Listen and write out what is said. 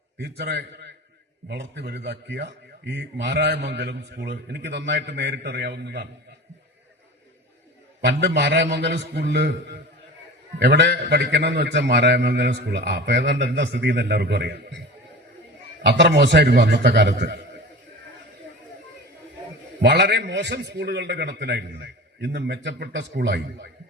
ടീച്ചറെ വളർത്തി വലുതാക്കിയ ഈ മാരായമംഗലം സ്കൂള് എനിക്ക് നന്നായിട്ട് നേരിട്ടറിയാവുന്നതാണ്. പണ്ട് മാരായമംഗലം സ്കൂളില് എവിടെ പഠിക്കണമെന്ന് വെച്ചാൽ മാരായമംഗലം സ്കൂള്. അപ്പൊ ഏതാണ്ട് എന്താ സ്ഥിതി എന്ന് എല്ലാവർക്കും അറിയാം. അത്ര മോശമായിരുന്നു അന്നത്തെ കാലത്ത്. വളരെ മോശം സ്കൂളുകളുടെ ഗണത്തിലായിരുന്നു. ഇന്ന് മെച്ചപ്പെട്ട സ്കൂളായി.